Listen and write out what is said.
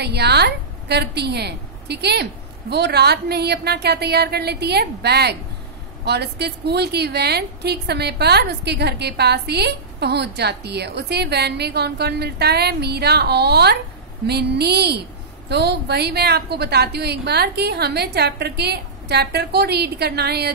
तैयार करती हैं। ठीक है, वो रात में ही अपना क्या तैयार कर लेती है? बैग। और उसके स्कूल की वैन ठीक समय पर उसके घर के पास ही पहुंच जाती है। उसे वैन में कौन कौन मिलता है? मीरा और मिन्नी। तो वही मैं आपको बताती हूँ एक बार कि हमें चैप्टर को रीड करना है।